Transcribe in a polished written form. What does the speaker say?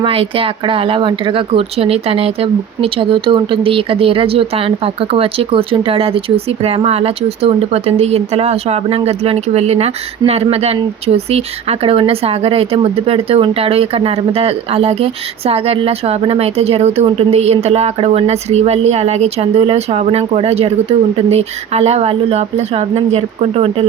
అయితే అక్కడ అలా ఒంటరిగా కూర్చొని తనైతే బుక్ని చదువుతూ ఉంటుంది. ఇక ధీరజ్ తన పక్కకు వచ్చి కూర్చుంటాడు. అది చూసి ప్రేమ అలా చూస్తూ ఉండిపోతుంది. ఇంతలో ఆ శోభనం గదిలోనికి వెళ్ళిన నర్మదాన్ని చూసి అక్కడ ఉన్న సాగర్ అయితే ముద్దు పెడుతూ ఉంటాడు. ఇక నర్మద అలాగే సాగర్ల శోభనం అయితే జరుగుతూ ఉంటుంది. ఇంతలో అక్కడ ఉన్న శ్రీవల్లి అలాగే చందుల శోభనం కూడా జరుగుతూ ఉంటుంది. అలా వాళ్ళు లోపల శోభనం జరుపుకుంటూ ఉంటే.